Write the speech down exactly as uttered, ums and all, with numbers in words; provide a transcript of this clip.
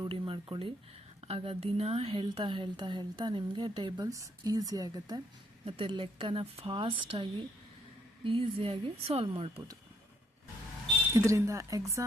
ರೂಢಿ ಮಾಡ್ಕೊಳ್ಳಿ. ಆಗ ದಿನ ಹೇಳ್ತಾ ಹೇಳ್ತಾ ಹೇಳ್ತಾ ನಿಮಗೆ ಟೇಬಲ್ಸ್ ಈಸಿ ಆಗುತ್ತೆ ಮತ್ತು ಲೆಕ್ಕನ ಫಾಸ್ಟಾಗಿ ಈಸಿಯಾಗಿ ಸಾಲ್ವ್ ಮಾಡ್ಬೋದು. ಇದರಿಂದ ಎಕ್ಸಾಮ್.